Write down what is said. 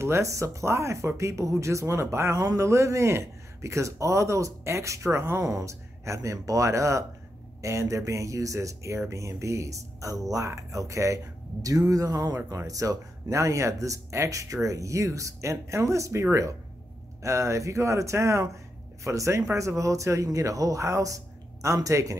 Less supply for people who just want to buy a home to live in, because all those extra homes have been bought up and they're being used as Airbnbs a lot, okay? Do the homework on it. So now you have this extra use, and let's be real. If you go out of town, for the same price of a hotel, you can get a whole house. I'm taking it.